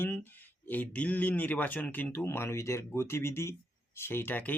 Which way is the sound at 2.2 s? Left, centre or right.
Left.